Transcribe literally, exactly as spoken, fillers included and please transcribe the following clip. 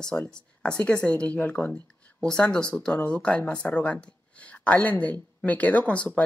Solas, así que se dirigió al conde, usando su tono ducal más arrogante. Allendale, me quedo con su.